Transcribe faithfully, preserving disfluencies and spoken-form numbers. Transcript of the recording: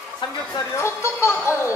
삼겹살이요? 소뚜껑, 어.